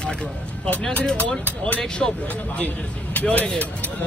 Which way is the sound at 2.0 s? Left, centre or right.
Centre.